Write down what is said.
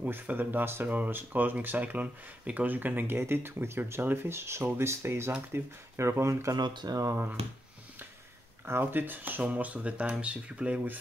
Feather Duster or Cosmic Cyclone, because you can negate it with your Jellyfish, so this stays active. Your opponent cannot out it, so most of the times if you play with